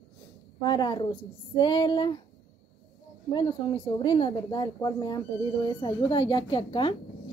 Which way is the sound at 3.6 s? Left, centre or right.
Left.